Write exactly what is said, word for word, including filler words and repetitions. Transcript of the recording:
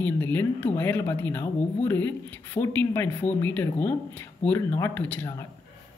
இந்த லென்த்து ஒயரில் பார்த்தீங்கன்னா ஒவ்வொரு fourteen point four மீட்டருக்கும் ஒரு நாட் வச்சிடுறாங்க.